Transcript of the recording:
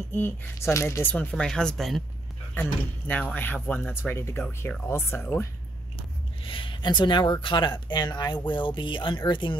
So I made this one for my husband, and now I have one that's ready to go here also. And so now we're caught up, and I will be unearthing